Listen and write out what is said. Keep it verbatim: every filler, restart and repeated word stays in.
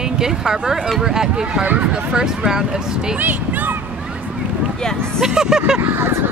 In Gig Harbor, over at Gig Harbor for the first round of state. Wait, no! Yes.